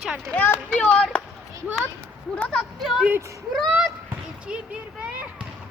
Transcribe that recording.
Ve atlıyor. Murat atlıyor. 3. Murat. 2, 1 ve.